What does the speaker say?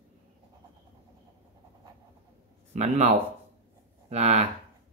Mảnh 1 là.